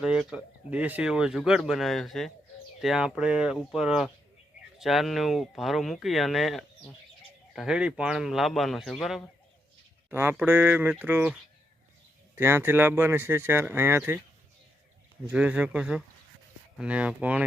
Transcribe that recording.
એક દેશી એવો જુગાડ બનાવ્યો છે. ત્યાં આપણે ઉપર ચારનું ભારો મૂકી અને ઢહેડી પાણી લાવવાનો છે, બરાબર. તો આપણે મિત્રો ત્યાંથી લાવવાની છે ચાર, અહીંયાથી જોઈ શકો છો. અને આ પાણી.